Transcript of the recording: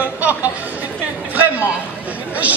Vraiment.